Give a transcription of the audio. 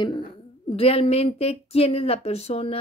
Realmente quién es la persona.